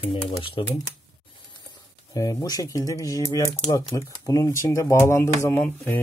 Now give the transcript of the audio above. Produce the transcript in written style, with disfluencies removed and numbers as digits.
Düşünmeye başladım. Bu şekilde bir JBL kulaklık. Bunun içinde bağlandığı zaman